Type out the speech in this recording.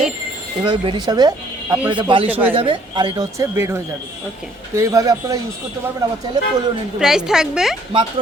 এভাবে বেড হিসাবে আপনার এটা বালিশ হয়ে যাবে, আর এটা হচ্ছে বেড হয়ে যাবে। ওকে, তো এইভাবে আপনারা ইউজ করতে পারবেন। আবার চাইলে কোলেও নিতে প্রাইস থাকবে মাত্র।